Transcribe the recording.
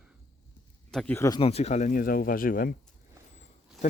Takich rosnących, ale nie zauważyłem. Ten